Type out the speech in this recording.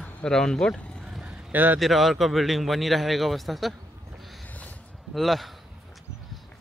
Round board. यतातिर अर्को building बनिराखेको अवस्था छ। ल।